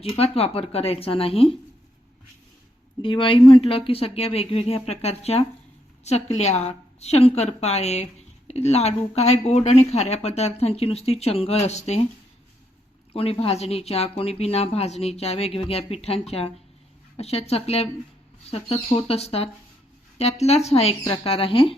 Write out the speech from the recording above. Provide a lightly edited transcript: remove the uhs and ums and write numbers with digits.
अजिबात वापर करायचा नाही. दिवाळी म्हटलं की सगळ्या वेगवेगळ्या प्रकारच्या चकल्या, शंकरपाळे, लाडू, काय गोड आणि खाऱ्या पदार्थांची नुसती चंगळ असते. कोणी भाजणीच्या, कोणी बिना भाजणीच्या, वेगवेगळ्या पिठांच्या अशा चकल्या सतत होत असतात. त्यातलाच हा एक प्रकार आहे.